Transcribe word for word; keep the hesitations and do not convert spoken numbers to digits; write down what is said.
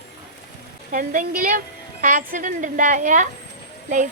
എന്തെങ്കിലും ആക്സിഡന്റ് ഉണ്ടായ ലൈഫ്.